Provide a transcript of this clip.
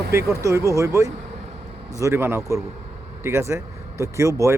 Pay করতে হইব হইবই, জরিমানাও করব, ঠিক আছে? তো কেউ ভয়।